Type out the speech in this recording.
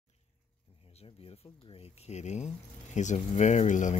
And here's our beautiful gray kitty. He's a very loving.